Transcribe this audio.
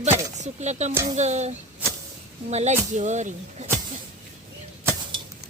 बरं सुकलं का मग मला जीवावर येईल.